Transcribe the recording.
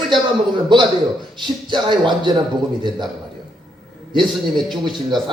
잡아먹으면 뭐가 돼요? 십자가의 완전한 복음이 된다고 말이에요. 예수님의 죽으심과.